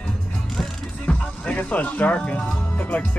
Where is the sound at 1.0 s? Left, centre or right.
Left.